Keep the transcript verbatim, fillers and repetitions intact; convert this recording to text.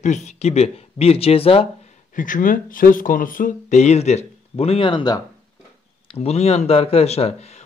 Gibi bir ceza hükmü söz konusu değildir. Bunun yanında bunun yanında arkadaşlar.